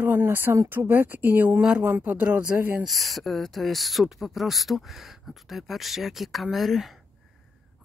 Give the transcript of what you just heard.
Na sam czubek i nie umarłam po drodze, więc to jest cud po prostu. A tutaj patrzcie, jakie kamery.